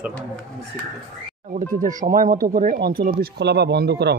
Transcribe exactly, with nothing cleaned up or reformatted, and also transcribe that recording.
ঘটেছে যে সময় মতো করে অঞ্চল অফিস খোলা বা বন্ধ করা।